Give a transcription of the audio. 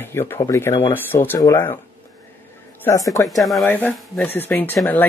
You're probably going to want to sort it all out. So that's the quick demo over. This has been Tim at